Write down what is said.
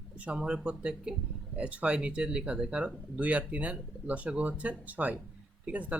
সমহরের প্রত্যেককে 6 নিচে লেখা যায়, কারণ 2 আর 3-এর লসাগু হচ্ছে 6, ঠিক আছে। তাহলে।